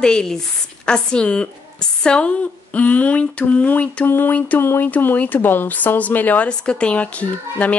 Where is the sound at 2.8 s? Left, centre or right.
Left.